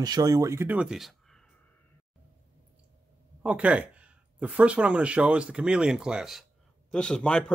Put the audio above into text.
And show you what you can do with these. Okay, the first one I'm going to show is the Chameleon class. This is my